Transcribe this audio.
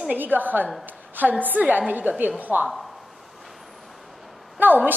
的一个很自然的一个变化。那我们。